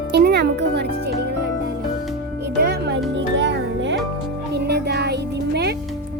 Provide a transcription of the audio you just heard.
ഇനി നമുക്ക് കുറച്ച് ചെടികൾ കണ്ടാലോ. ഇത് മല്ലിക ആണ്. പിന്നെ ഇതാ ഇതിന്മേ.